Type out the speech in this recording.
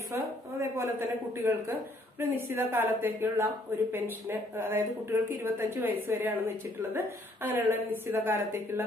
അതേപോലെ തന്നെ കുട്ടികൾക്ക് ഒരു നിശ്ചിത കാലത്തേക്കുള്ള ഒരു പെൻഷന്, അതായത് കുട്ടികൾക്ക് 25 വയസ്സ് വരെയാണ് വെച്ചിട്ടുള്ളത്. അങ്ങനെയുള്ള ഒരു നിശ്ചിത കാലത്തേക്കുള്ള.